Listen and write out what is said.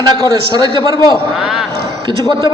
না করে সরাইতে পারবো? কিছু করতে?